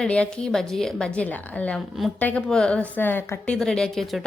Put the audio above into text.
റെഡിയാക്കി, ബജിയല്ല അല്ല മുട്ടയൊക്കെ കട്ട് ചെയ്ത് റെഡിയാക്കി വെച്ചു.